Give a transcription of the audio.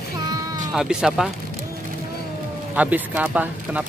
Habis apa? Habis ke apa? Kenapa?